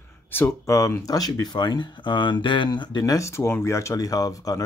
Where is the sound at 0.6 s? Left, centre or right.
Left.